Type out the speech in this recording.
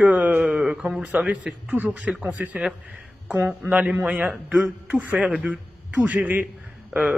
Comme vous le savez, c'est toujours chez le concessionnaire qu'on a les moyens de tout faire et de tout gérer.